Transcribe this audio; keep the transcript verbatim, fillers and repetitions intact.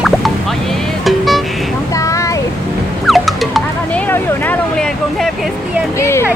พอยิน น้องกาย อ่ะตอนนี้เราอยู่หน้าโรงเรียนกรุงเทพคริสเตียนวิท